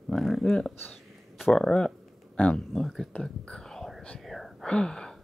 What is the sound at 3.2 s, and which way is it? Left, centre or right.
Whispering, centre.